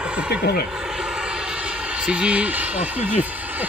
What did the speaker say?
絶対危ない。 CG。あ、CG。